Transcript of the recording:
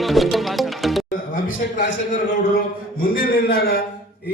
ಅಭಿಷೇಕ್ ರಾಜಶೇಖರ್ ಗೌಡರು ಮುಂದಿನ ದಿನದಾಗ.